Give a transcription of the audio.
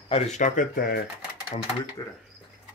Er ist da gerade am Futtern.